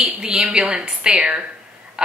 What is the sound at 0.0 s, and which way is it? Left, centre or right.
A woman's voice, centre.